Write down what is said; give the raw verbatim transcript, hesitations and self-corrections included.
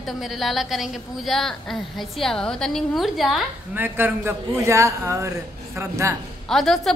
तो मेरे लाला करेंगे पूजा। ऐसी आवा हो तो निमुर जा। मैं करूंगा पूजा और श्रद्धा। और दोस्तों।